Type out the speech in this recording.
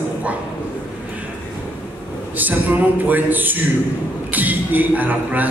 Pourquoi? Simplement pour être sûr qui est à la place.